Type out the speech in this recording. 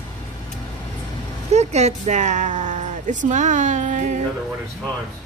Look at that. Smile. The other one is Hans.